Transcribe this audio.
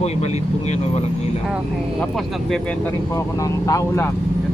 Po, yung maliit pong yun, walang ilaw. Okay. Tapos nagbebenta rin po ako ng tao lang.